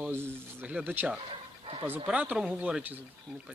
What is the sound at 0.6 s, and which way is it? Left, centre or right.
Speech, centre.